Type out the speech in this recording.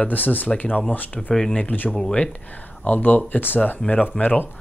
This is like, you know, almost a very negligible weight, although it's made of metal.